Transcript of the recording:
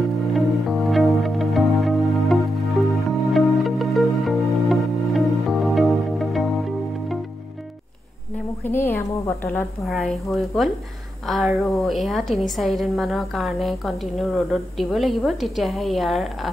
নেমুখিনি এয়া মোৰ বটলত ভৰাই হৈ গ'ল আৰু এয়া 3-4 দিনমানৰ কাৰণে কণ্টিনিউ ৰ'দত দিব লাগিব, তেতিয়াহে ইয়াৰ।